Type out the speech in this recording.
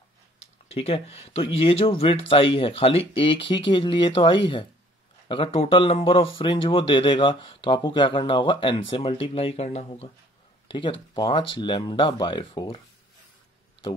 ठीक है, तो ये जो विड्थ आई है खाली एक ही के लिए तो आई है। अगर total number of fringe वो दे देगा तो आपको क्या करना होगा, एन से मल्टीप्लाई करना होगा। ठीक है, तो 5 लैम्डा बाय 4। तो।